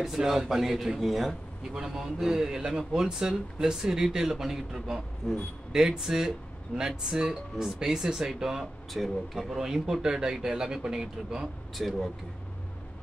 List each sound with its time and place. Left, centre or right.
0.0 s speech: centre
5.2 s a man's voice: centre
5.7 s speech: centre
8.9 s speech: centre
11.7 s speech: centre